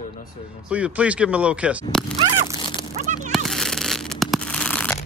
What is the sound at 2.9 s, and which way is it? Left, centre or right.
Speech, right.